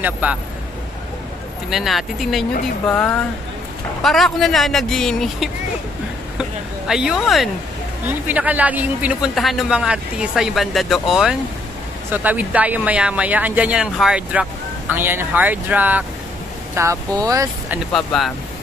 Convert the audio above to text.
Na pa. Tingnan natin, tingnan nyo, di ba? Para ako nananaginip. Ayun! Yun yung pinakalagi yung pinupuntahan ng mga artista, yung banda doon. So, tawid tayo maya-maya. Andyan yan ang Hard Rock. Ang yan, Hard Rock. Tapos, ano pa ba?